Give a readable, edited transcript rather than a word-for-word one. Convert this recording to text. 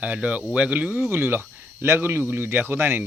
ဒီးအိၣ်ဝဲကလုာ်ကလုာ်လီၤ. လၢကလုာ်ကလုာ်ဒံးအဃိသတးန့ၣ်